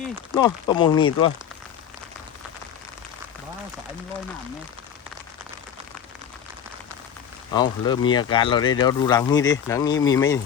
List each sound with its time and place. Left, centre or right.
0.3 s speech: centre
7.5 s speech: centre